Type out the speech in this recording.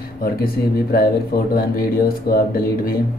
और किसी भी private photo and videos को आप डिलीट भी।